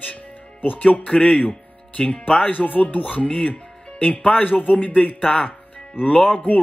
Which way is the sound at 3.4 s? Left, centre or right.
Left.